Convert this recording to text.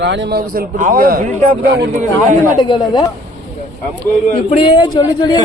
ராணியம்மாவுக்கு self. ராணியம்மாட்ட கேளுத. இப்படியே சொல்லி சொல்லி.